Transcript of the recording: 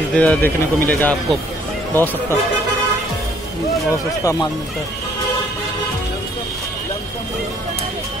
देखने को मिलेगा आपको, बहुत सस्ता, बहुत सस्ता माल मिलता है।